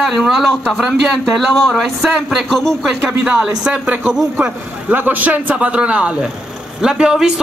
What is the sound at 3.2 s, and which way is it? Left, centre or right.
A man's voice, centre.